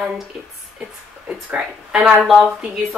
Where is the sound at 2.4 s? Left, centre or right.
Centre.